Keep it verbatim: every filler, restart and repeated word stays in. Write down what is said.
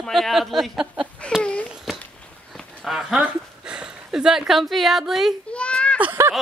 My Adley. Uh-huh. Is that comfy, Adley? Yeah.